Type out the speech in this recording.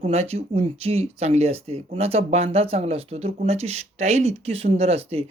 कुणाची उंची चांगली असते, कुणाचा बांधा चांगला असतो, तर कुणाची स्टाईल इतकी सुंदर असते.